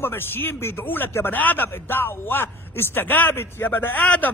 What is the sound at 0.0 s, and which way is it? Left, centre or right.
Speech, left.